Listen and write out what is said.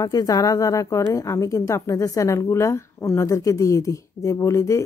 আমাকে যারা যারা করে আমি কিন্তু আপনাদের চ্যানেলগুলা অন্যদেরকে দিয়ে দিই, যে বলি দিই।